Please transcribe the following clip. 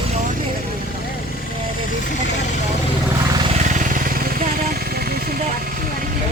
Lottery എടുക്കണം കേട്ടോ. രതീഷിന്റെ lottery. ഇതാരാ രതീഷിന്റെ?